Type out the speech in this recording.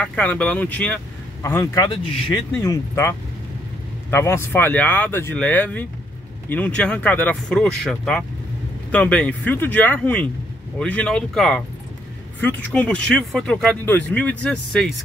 Caramba, ela não tinha arrancada de jeito nenhum, tá? Tava umas falhadas de leve e não tinha arrancada, era frouxa, tá? Também, filtro de ar ruim, original do carro. Filtro de combustível foi trocado em 2016.